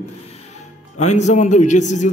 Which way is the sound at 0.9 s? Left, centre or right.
Left.